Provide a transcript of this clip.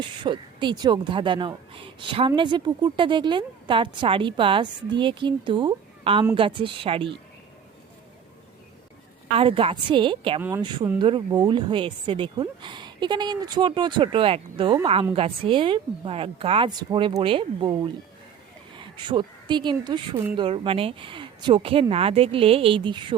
সত্যি চোখ ধাঁধানো। সামনে যে পুকুরটা দেখলেন তার চারিপাশ দিয়ে কিন্তু আম গাছের সারি, আর গাছে কেমন সুন্দর বউল হয়ে এসছে দেখুন। এখানে কিন্তু ছোট ছোট একদম আম গাছের গাছ ভরে ভরে বউল, সত্যি কিন্তু সুন্দর। মানে চোখে না দেখলে এই দৃশ্য।